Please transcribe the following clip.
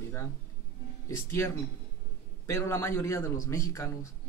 Es tierno, pero la mayoría de los mexicanos.